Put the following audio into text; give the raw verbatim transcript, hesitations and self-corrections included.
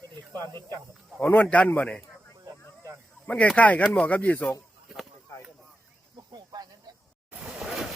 ของนวลจันทร์บ่เนี่ย มันคล้ายๆกันบ่กับยี่สก